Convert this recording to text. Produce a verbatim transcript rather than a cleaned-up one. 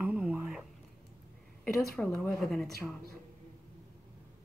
I don't know why. It does for a little bit, but then it stops.